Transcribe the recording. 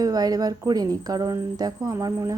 বাইরে বার করিনি, কারণ দেখো আমার মনে